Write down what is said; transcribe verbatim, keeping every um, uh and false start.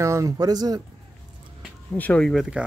What is it? Let me show you what the guy.